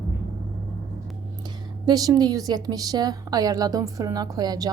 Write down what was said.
Ve şimdi 170'e ayarladığım fırına koyacağım.